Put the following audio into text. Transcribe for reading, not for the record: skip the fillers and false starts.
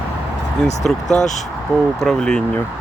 Інструктаж по управлінню.